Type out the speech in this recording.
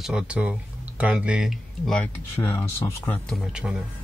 Auto. Kindly like, share and subscribe to my channel.